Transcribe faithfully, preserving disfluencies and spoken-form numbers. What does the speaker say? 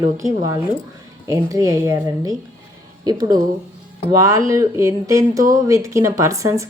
లోకి వాళ్ళు ఎంట్రీ అయ్యారండి. ఇప్పుడు వాళ్ళు ఎంతెంతో వెతికిన పర్సన్స్.